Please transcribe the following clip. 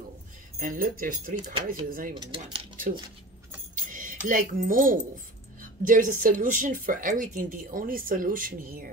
And look, there's three cards here. There's not even one, two. Like, move. There's a solution for everything. The only solution here.